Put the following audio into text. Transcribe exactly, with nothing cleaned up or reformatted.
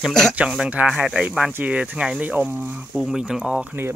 ខ្ញុំដឹងចង់ដឹងថាហេតុអីបានជាថ្ងៃនេះអ៊ំពូមីងទាំងអស់គ្នា។